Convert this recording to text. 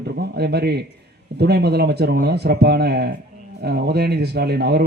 இருக்கோம். அதே மாதிரி துணை முதலமைச்சர் மூலம் சிறப்பான உதயநிதி ஸ்டாலின் அவர்.